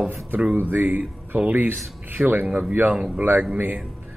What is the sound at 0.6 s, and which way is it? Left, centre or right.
A man's voice, right.